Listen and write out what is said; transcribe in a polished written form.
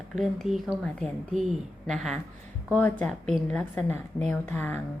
เคลื่อนที่เข้ามาแทนที่นะคะ ก็จะเป็นลักษณะแนวทาง